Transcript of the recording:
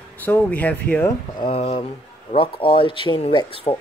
So we have here Rocol chain wax for